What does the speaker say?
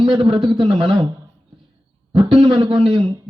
మీద బ్రతుకుతున్న మనం పుట్టింది అనుకోని.